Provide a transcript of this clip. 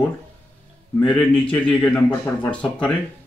मेरे नीचे दिए गए नंबर पर व्हाट्सअप करें।